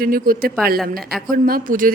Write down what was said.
করতে পারলাম না। এখন মা পুজো।